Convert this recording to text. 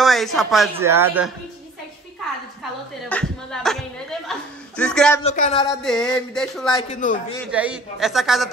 Então é isso, rapaziada. Eu tenho um kit de certificado de caloteira, eu vou te mandar bem, né, Se inscreve no canal ADM, deixa o like no vídeo aí. Essa casa